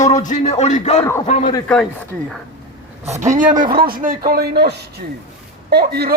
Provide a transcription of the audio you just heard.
Rodziny oligarchów amerykańskich. Zginiemy w różnej kolejności. O.